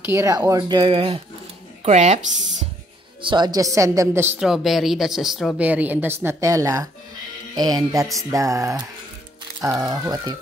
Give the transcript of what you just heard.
Kira order crepes. So I just send them the strawberry. That's a strawberry and that's Nutella. And that's the, what do you